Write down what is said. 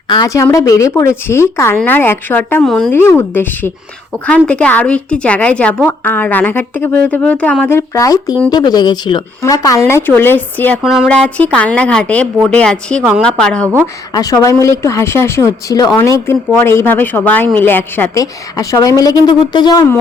আজ আমরা বেরিয়ে পড়েছি কালনার 108টা মন্দিরের উদ্দেশ্যে। ওখান থেকে আরও একটি জায়গায় যাব। আর রানাঘাট থেকে বেরোতে বেরোতে আমাদের প্রায় 3টে বেজে গেছিলো। আমরা কালনায় চলে এসেছি। এখন আমরা আছি কালনা ঘাটে, বোর্ডে আছি, গঙ্গা পার হব। আর সবাই মিলে একটু হাসাহাসি হচ্ছিল, অনেক দিন পর এইভাবে সবাই মিলে একসাথে। আর সবাই মিলে কিন্তু ঘুরতে যাওয়ার।